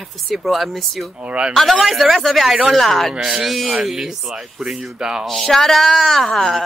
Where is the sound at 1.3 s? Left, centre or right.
Right.